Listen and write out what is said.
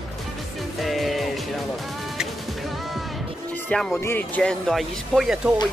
E ci vediamo dopo. Ci stiamo dirigendo agli spogliatoi.